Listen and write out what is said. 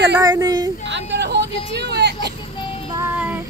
Delaney. I'm gonna hold you to it. Bye.